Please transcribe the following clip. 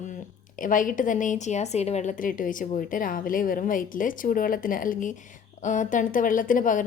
വൈകിട്ട് തന്നെ ഈ ചിയാ സീഡ് വെള്ളത്തിലിട്ട് വെച്ച് പോയിട്ട് രാവിലെ വെറും വയറ്റിൽ ചൂടുവെള്ളത്തിന് അല്ലെങ്കിൽ തണുത്ത വെള്ളത്തിന് പകരം.